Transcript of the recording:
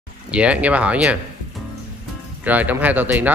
Dạ, nghe ba hỏi nha. Rồi trong hai tờ tiền đó.